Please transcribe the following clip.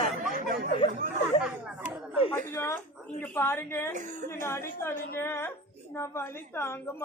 ஐயோ, இங்க பாருங்க, என்ன அடிக்காதீங்க, நான் வலி தாங்க.